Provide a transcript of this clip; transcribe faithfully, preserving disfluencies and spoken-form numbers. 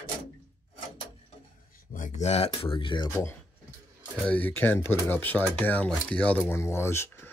Like that, for example. Uh, you can put it upside down like the other one was.